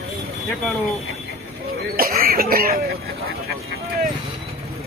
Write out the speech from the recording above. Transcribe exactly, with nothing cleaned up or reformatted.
એકાણું.